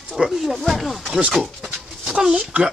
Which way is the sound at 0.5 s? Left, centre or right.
Centre.